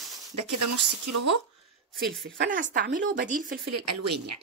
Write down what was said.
ده كده نص كيلو اهو فلفل، فأنا هستعمله بديل فلفل الألوان يعني.